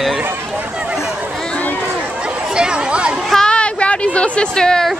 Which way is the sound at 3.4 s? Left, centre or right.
Left.